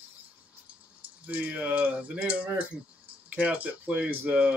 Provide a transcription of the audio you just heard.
The Native American cat that plays